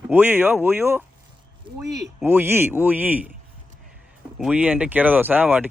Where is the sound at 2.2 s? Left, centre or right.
Centre.